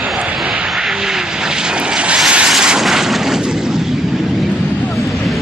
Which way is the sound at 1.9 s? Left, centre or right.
Centre.